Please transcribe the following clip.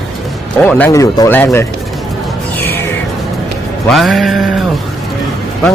โอ้ นั่งกันอยู่โต๊ะแรกเลย ว้าว